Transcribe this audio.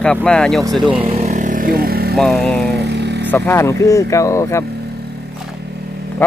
ครับ มายกสะดุ้งอยู่หม่องสะพานคือเก่าครับ